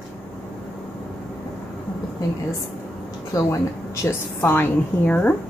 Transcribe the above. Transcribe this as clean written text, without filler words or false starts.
Everything is going just fine here.